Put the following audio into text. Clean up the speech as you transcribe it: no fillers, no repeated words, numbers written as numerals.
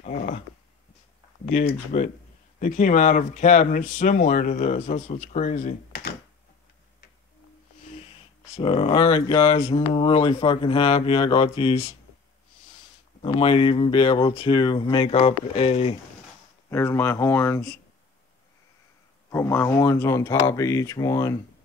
gigs, but they came out of cabinets similar to this. That's what's crazy. So, alright guys, I'm really fucking happy I got these. I might even be able to make up a, there's my horns. Put my horns on top of each one.